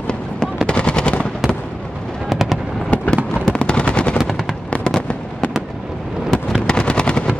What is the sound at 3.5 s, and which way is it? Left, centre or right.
Gunshot, centre.